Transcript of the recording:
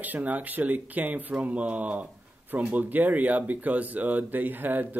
Actually came from Bulgaria because they had